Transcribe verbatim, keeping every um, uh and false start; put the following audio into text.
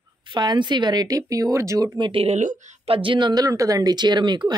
Fancy variety, pure jute material. పద్దెనిమిది వందలు ఉంటుందండి చీర మీకు.